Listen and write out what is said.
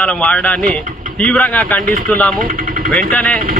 వాడడాన్ని తీవ్రంగా ఖండిస్తున్నాము. వెంటనే.